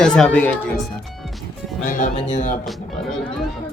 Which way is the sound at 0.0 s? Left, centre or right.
Centre.